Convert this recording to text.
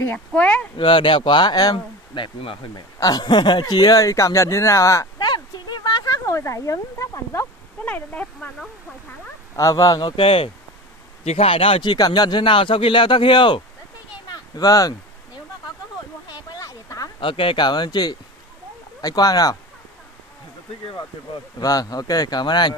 Đẹp quá. Đẹp quá em. Đẹp nhưng mà hơi mệt. Chị ơi, cảm nhận như thế nào ạ? Đẹp, chị đi 3 thác rồi, Giải Yếng, thác Bản Giốc. Cái này là đẹp mà nó hoành tráng lắm. À vâng, ok. Chị Khải nào, chị cảm nhận thế nào sau khi leo thác Hiêu? Rất thích em ạ. Vâng. Nếu mà có cơ hội mùa hè quay lại để tắm. Ok, cảm ơn chị. Anh Quang nào? Rất thích em ạ, tuyệt vời. Vâng, ok, cảm ơn anh.